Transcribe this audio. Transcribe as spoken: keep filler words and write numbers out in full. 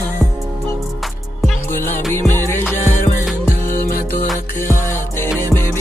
गुलाबी मेरे शहर में दिल मैं तो रख आया तेरे बेबी।